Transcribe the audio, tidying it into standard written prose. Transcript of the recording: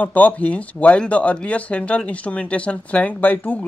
Top hinged, while the earlier central instrumentation flanked by two